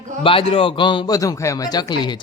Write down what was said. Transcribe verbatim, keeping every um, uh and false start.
બાજરો, ઘઉં બધું ખાય. એમાં ચકલી છે.